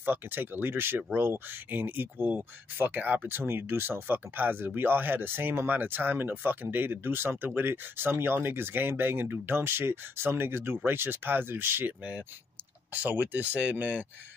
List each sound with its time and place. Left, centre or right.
0.0 s speech: right
12.0 s speech: right